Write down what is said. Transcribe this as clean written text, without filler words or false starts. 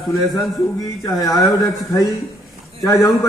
Solution सूगी, चाहे आयोडेक्स खाई, चाहे जौन।